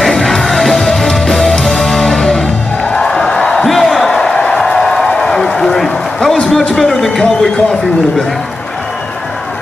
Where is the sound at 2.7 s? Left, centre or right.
Left.